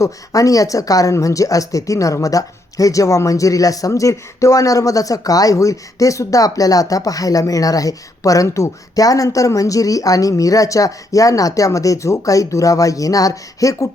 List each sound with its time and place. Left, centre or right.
0.0 s speech: left